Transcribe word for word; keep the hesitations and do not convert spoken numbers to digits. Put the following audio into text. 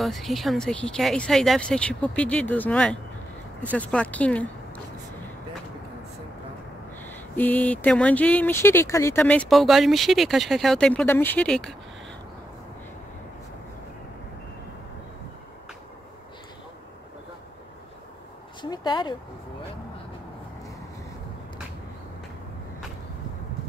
Aqui que eu não sei o que que é. Isso aí deve ser tipo pedidos, não é? Essas plaquinhas. E tem um monte de mexerica ali também. Esse povo gosta de mexerica. Acho que aqui é o templo da mexerica. Cemitério.